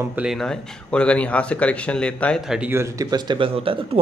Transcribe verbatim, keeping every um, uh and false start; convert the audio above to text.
पे लेना है। और अगर यहाँ से करेक्शन लेता है, thirty U S D T पर स्टेबल होता है तो टू।